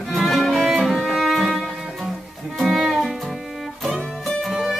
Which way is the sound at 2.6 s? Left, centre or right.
Centre.